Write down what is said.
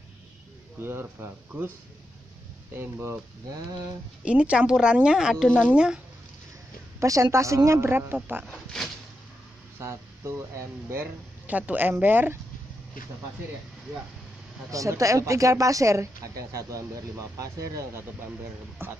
Biar bagus temboknya. Ini campurannya, adonannya, persentasenya berapa, Pak? Satu ember. Satu ember. 3 pasir ya? Ya. Satu ember 3 pasir. Ada yang satu ember 5 pasir, yang satu ember 4.